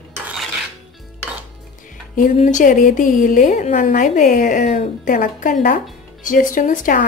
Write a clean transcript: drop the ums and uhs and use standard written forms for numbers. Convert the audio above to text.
ഇതൊന്ന് ചെറിയ തീയിൽ നന്നായി തിളക്കണ്ട, ജസ്റ്റ് ഒന്ന്.